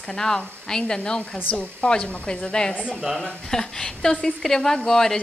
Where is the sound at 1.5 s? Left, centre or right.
Left.